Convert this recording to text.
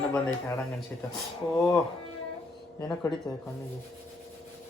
ಬಂದೈತೆ ಆಡಂಗೆ ಅನ್ಸೈತೆ. ಓ, ಏನೋ ಕಡಿತದೆ ಕಣ್ಣಿಗೆ.